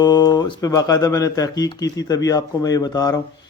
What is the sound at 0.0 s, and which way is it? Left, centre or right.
A man's voice, centre.